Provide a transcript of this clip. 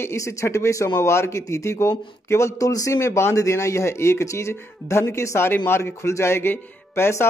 इस छठवें सोमवार की तिथि को केवल तुलसी में बांध देना, यह एक चीज, धन के सारे मार्ग खुल जाएंगे, पैसा।